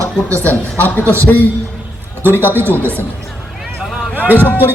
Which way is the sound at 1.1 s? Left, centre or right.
Left.